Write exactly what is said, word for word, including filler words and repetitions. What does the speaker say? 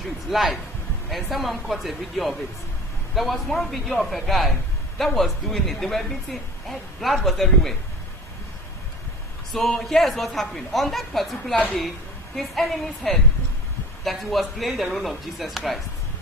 Street live, and someone caught a video of it. There was one video of a guy that was doing it. They were beating, blood was everywhere. So here's what happened. On that particular day, his enemies heard that he was playing the role of Jesus Christ.